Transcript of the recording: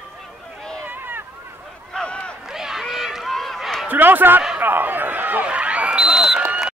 Too long, oh.